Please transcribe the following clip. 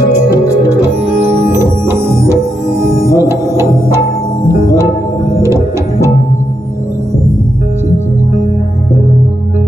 (no speech)